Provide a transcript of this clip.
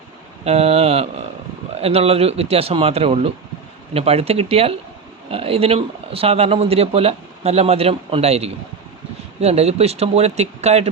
എന്നുള്ളൊരു വ്യത്യാസം മാത്രമേ ഉള്ളൂ. പിന്നെ പഴുത്ത് കിട്ടിയാൽ ഇതിനും സാധാരണ മുന്തിരിയെ പോലെ നല്ല മധുരം ഉണ്ടായിരിക്കും. ഇതുണ്ട്, ഇതിപ്പോൾ ഇഷ്ടംപോലെ തിക്കായിട്ട്.